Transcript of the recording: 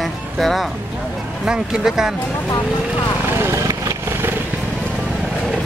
เจอแล้ว นั่งกินด้วยกัน